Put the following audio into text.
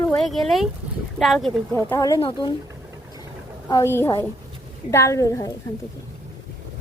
হয়ে গেলেই ডাল কেটে দিতে হয়, তাহলে নতুন হয়, ডাল বের হয় এখান থেকে।